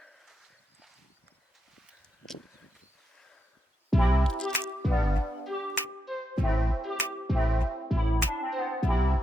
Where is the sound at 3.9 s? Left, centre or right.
Centre.